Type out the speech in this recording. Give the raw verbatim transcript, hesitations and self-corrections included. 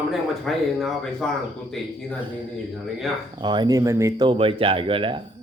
ไม่ได้เอามาใช้เองนะเอาไปสร้างกุฏิที่นั่นที่นี่อะไรเงี้ย อ๋อไอ้นี่มันมีตู้บริจาคอยู่แล้ว